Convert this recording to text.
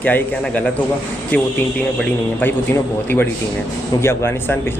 क्या ये कहना गलत होगा कि वो तीन टीमें बड़ी नहीं हैं? भाई वो तीनों बहुत ही बड़ी टीम है, क्योंकि अफगानिस्तान पिछले